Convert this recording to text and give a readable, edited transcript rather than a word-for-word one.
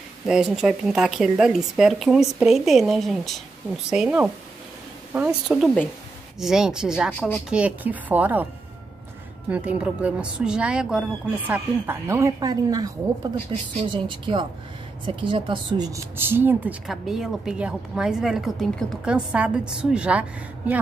Daí a gente vai pintar aquele dali. Espero que um spray dê, né, gente? Não sei não. Mas tudo bem. Gente, já coloquei aqui fora, ó. Não tem problema sujar. E agora eu vou começar a pintar. Não reparem na roupa da pessoa, gente, que, ó. Isso aqui já tá sujo de tinta, de cabelo. Eu peguei a roupa mais velha que eu tenho, porque eu tô cansada de sujar minha